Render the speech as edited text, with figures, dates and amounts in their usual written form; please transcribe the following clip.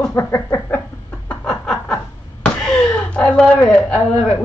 I love it. I love it.